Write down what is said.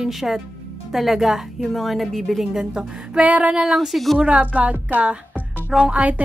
Siya talaga yung mga nabibiling ganito. Pera na lang siguro pagka wrong item.